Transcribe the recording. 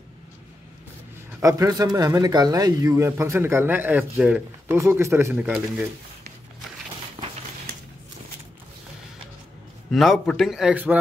अब फ्रेंड्स हमें निकालना है you, function निकालना है एफ जेड, तो उसको किस तरह से निकालेंगे। Now putting x.